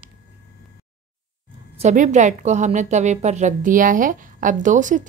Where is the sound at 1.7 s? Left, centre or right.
Right.